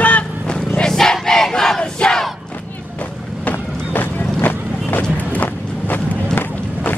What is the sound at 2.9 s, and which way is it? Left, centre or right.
Vehicle, left.